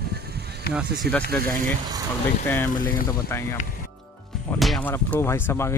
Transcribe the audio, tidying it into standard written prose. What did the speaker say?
यहाँ से सीधा सीधा जाएंगे और देखते हैं, मिलेंगे तो बताएंगे आपको। और ये हमारा प्रो भाई साहब आगे।